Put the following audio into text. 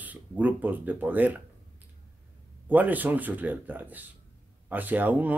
Grupos de poder. ¿Cuáles son sus lealtades? ¿Hacia uno?